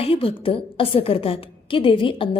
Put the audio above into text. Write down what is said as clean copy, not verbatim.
काही भक्त असं करतात की देवी अन्न.